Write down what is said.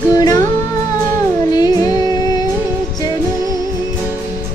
गुना लिए चले।